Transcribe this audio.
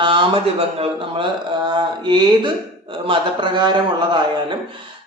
നാമജപങ്ങൾ നമ്മൾ ഏത് മതപ്രകാരമുള്ളതായാലും.